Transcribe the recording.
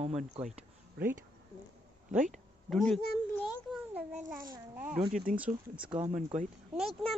Calm and quiet, right? Right? Don't you think so? It's calm and quiet.